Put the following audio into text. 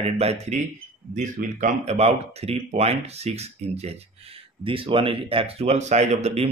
By 3, this will come about 3.6 inches. This one is actual size of the beam.